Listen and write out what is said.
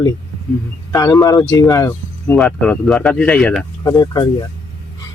તારે મારો જીવ આવ્યો. હું વાત કરો તો દ્વારકાથી જઈ ગયા હતા? ખરેખર યાર.